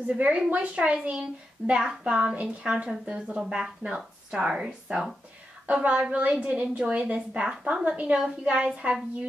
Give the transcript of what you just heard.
It's a very moisturizing bath bomb in count of those little Bathmelt stars. So overall, I really did enjoy this bath bomb. Let me know if you guys have used